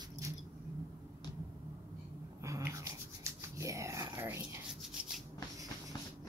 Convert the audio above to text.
Uh-huh. Yeah, alright.